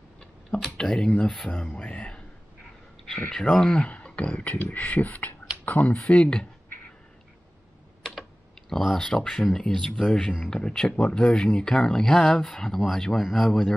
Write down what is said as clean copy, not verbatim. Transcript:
Updating the firmware. Switch it on, go to Shift Config. The last option is version. Got to check what version you currently have, otherwise you won't know whether